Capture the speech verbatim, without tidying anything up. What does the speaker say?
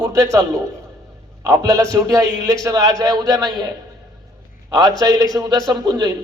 कुठे चाललो? आपल्याला शेवटी हा इलेक्शन आज आहे, उद्या नाही आहे. आजचा इलेक्शन उद्या संपून जाईल.